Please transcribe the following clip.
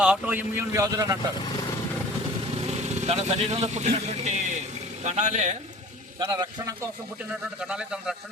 Auto immune వ్యాధులు అని అంటారు. తన శరీరంలో పుట్టినటువంటి కణాలే తన రక్షణ కోసం పుట్టినటువంటి కణాలే తన రక్షణ.